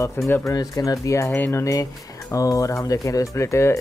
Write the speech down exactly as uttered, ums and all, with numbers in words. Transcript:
Fingerprint scanner दिया है इन्होंने। और हम देखें तो स्प्लिट।